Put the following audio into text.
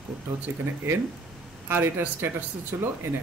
কোডটা হচ্ছে এখানে এন, আর এটার স্ট্যাটাস হচ্ছিল।